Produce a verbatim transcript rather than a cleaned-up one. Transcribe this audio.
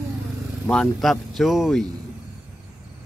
Mantap cuy.